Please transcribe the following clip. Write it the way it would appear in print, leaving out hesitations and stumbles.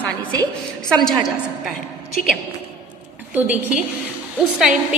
आसानी से समझा जा सकता है। ठीक है, तो देखिए उस टाइम पे।